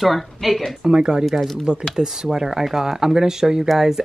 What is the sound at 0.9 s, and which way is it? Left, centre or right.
Speech, right.